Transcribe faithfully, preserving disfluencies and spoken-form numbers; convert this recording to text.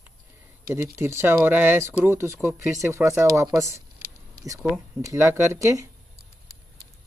यदि तिरछा हो रहा है स्क्रू तो उसको फिर से थोड़ा सा वापस इसको ढीला करके।